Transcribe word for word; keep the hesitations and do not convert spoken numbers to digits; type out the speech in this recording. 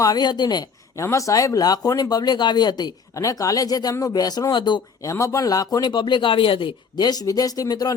આવી હતી ને, એમાં સાહેબ લાખોની પબ્લિક આવી હતી અને કાલે જે તેમનું બેસણું હતું એમાં પણ લાખોની પબ્લિક આવી હતી. દેશ વિદેશથી મિત્રો.